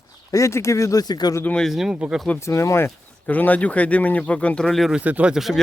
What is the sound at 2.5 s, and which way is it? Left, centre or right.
Speech, left.